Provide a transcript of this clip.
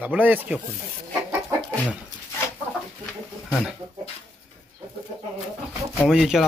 Bular eski qo'ylar. Mana. Mana. Ammo.